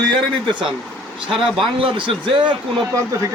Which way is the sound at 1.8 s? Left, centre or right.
Right.